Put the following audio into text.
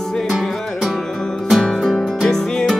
Se quedaron los que siempre.